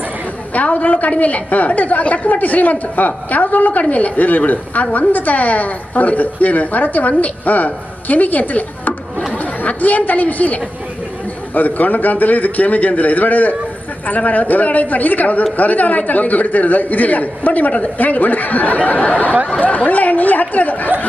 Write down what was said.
ಯಾವ್ದ್ರಲ್ಲೂ ಕಡಿಮೆ ಇಲ್ಲ. ಬಟ್ ತಕ್ಕ ಮಟ್ಟಿಗೆ ಶ್ರೀಮಂತ. ಯಾವ್ದ್ರಲ್ಲೂ ಕಡಿಮೆ ಇಲ್ಲ. ಇರ್ಲಿ ಬಿಡು. ಅದು ಒಂದು ತೊಂದ್ರೆ. ಕೊರತೆ ಏನು? ಕೊರತೆ ಒಂದೇ. ಕೆಮಿಕೆ ಅಂತಲೇ, ಮತ್ತೇನ್ ತಲೆ ವಿಷಯ ಇಲ್ಲ. ಅದು ಕಣ್ಣು ಕಾಣ್ತಿಲ್ಲ, ಇದು ಕೆಮಿಗೆ ಅಂತಿಲ್ಲ, ಇದು ಬೇಡ ಇದೆ. ಅಲ್ಲ ಮಾರ್ರೆ, ಹೊತ್ತು ಬೇಡ, ಇದು ಬೇಡ. ಇದು ಯಾವ್ದು ಕಾರ್ಯಕ್ರಮ ಆಯ್ತಲ್ಲ. ಬಗ್ಗು ಹೊಡಿತಾ ಇರೋದಾ? ಇದಿಲ್ಲ. ಇಲ್ಲ, ಬಂಡಿ ಮಠದ ಹೆಂಗೆ? ಬಂಡಿ. ಒಳ್ಳೆ ಹೆಣ್ಣು ಇಲ್ಲಿ ಹತ್ತಿರದ.